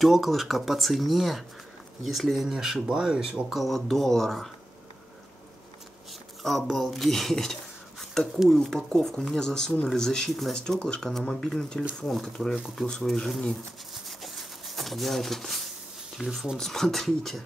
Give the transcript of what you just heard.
Стеклышко по цене, если я не ошибаюсь, около доллара. Обалдеть! В такую упаковку мне засунули защитное стеклышко на мобильный телефон, который я купил своей жене. Я этот телефон, смотрите.